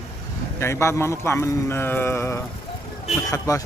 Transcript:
يعني بعد ما نطلع من مدحت باشا.